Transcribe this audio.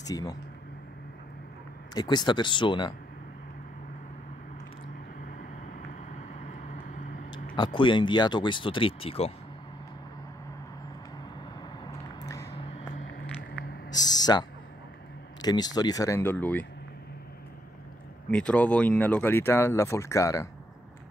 Stimo. E questa persona a cui ho inviato questo trittico sa che mi sto riferendo a lui. Mi trovo in località La Folcara.